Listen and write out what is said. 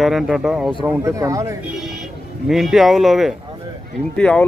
Guarantee అట. అవసరం ఉంటే మీ ఇంటి ఆవులు అవే, ఇంటి ఆవులు.